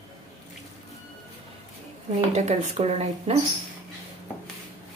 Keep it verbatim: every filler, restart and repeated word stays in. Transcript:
ನೀಟಾಗಿ ಕಲಿಸ್ಕೊಳ್ಳೋಣ ಹಿಟ್ಟನ್ನ.